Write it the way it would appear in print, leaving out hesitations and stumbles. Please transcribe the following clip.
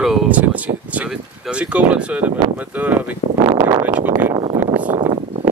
Tři koule, co jedeme, Meteora, Bčko, Germíka, prostě.